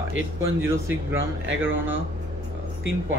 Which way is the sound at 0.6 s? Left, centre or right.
Centre.